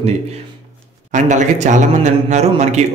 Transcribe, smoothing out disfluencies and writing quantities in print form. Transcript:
And అలాగే చాలామంది అంటున్నారు మనకి.